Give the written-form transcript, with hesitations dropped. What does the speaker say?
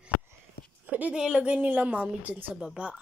Pwede din ilagay nila mommy dyan sa baba.